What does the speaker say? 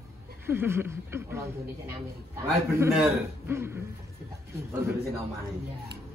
Londone sing Amerika. Wah, bener. Londone sing omahe. Iya.